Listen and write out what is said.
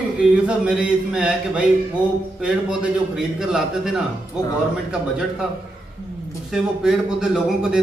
यूसुफ, मेरी इसमें है कि भाई वो पेड़ पौधे जो खरीद कर लाते थे ना, वो गवर्नमेंट का बजट था, उससे वो पेड़ पौधे लोगों को।